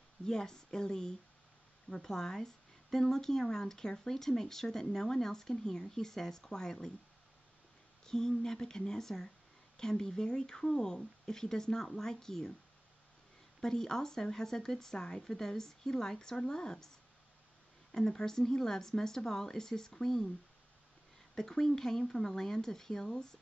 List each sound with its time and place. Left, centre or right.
0.2 s speech: centre
8.0 s speech: centre
13.6 s speech: centre
17.9 s speech: centre
21.4 s speech: centre